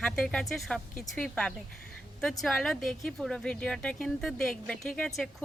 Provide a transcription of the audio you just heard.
হাতের কাছে সব কিছুই পাবে। তো চলো দেখি, পুরো ভিডিওটা কিন্তু দেখবে, ঠিক আছে?